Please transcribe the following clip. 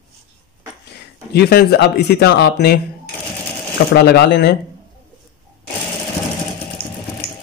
जी friends, अब इसी तरह आपने कपड़ा लगा लेना है।